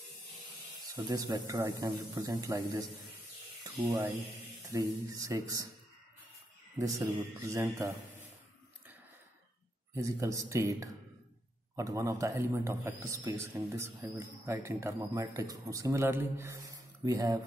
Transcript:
So this vector I can represent like this, 2I 3 6. This represent the physical state or one of the element of vector space, and this I will write in term of matrix form. Similarly, we have